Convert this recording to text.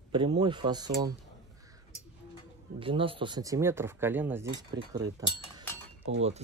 Прямой фасон. Длина 100 сантиметров, колено здесь прикрыто. Вот.